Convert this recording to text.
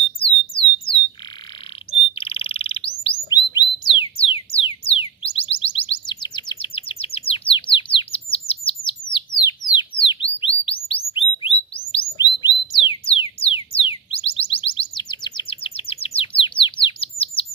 (no speech)